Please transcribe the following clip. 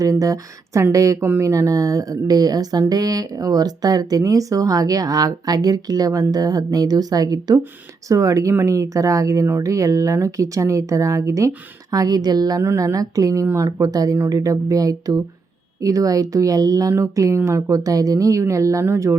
ಅದರಿಂದ ಸಂಡೇಗೊಮ್ಮೆ ನಾನು ಸಂಡೇ ಒರೆಸ್ತಾ ಇರ್ತೀನಿ. ಸೊ ಹಾಗೆ ಆಗಿರ್ಕಿಲ್ಲ, ಒಂದು 15 ದಿವಸ ಆಗಿತ್ತು. ಸೊ ಅಡುಗೆ ಮನೆ ಈ ಥರ ಆಗಿದೆ ನೋಡಿರಿ, ಎಲ್ಲನೂ ಕಿಚನ್ ಈ ಥರ ಆಗಿದೆ. ಹಾಗೆ ಇದೆಲ್ಲನೂ ನಾನು ಕ್ಲೀನಿಂಗ್ ಮಾಡ್ಕೊಳ್ತಾ ಇದ್ದೀನಿ ನೋಡಿ. ಡಬ್ಬಿ ಆಯಿತು, ಇದು ಆಯಿತು, ಎಲ್ಲನೂ ಕ್ಲೀನಿಂಗ್ ಮಾಡ್ಕೊಳ್ತಾ ಇದ್ದೀನಿ. ಇವನ್ನೆಲ್ಲನೂ ಜೋಡಿಸಿ.